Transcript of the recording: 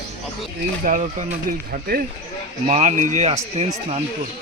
এই দ্বারকা নদীর ঘাটে মা নিজে আসতেন স্নান করতে।